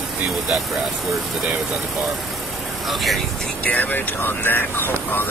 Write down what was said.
Deal with that crash? Where's the damage on the car? Okay, the damage on that car, on